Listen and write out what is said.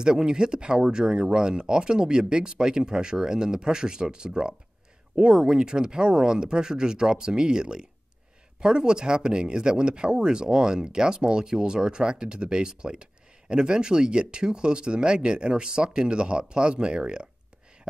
Is that when you hit the power during a run, often there'll be a big spike in pressure and then the pressure starts to drop. Or when you turn the power on, the pressure just drops immediately. Part of what's happening is that when the power is on, gas molecules are attracted to the base plate, and eventually get too close to the magnet and are sucked into the hot plasma area.